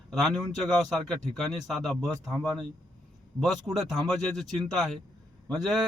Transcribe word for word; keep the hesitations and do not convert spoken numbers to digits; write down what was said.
राणी उंचगावसारख्या ठिकाणी साधा बस थांबा नाही, बस कुठे थांबायची याची चिंता आहे. म्हणजे.